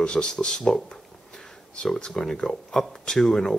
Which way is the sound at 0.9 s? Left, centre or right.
Centre.